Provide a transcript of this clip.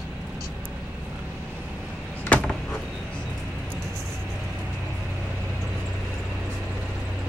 (no speech)